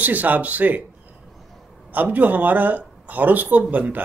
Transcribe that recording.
हिसाब से अब जो हमारा हॉरोस्कोप बनता।